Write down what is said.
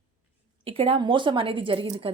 ఇక్కడ మోసం అనేది జరిగింది కదా.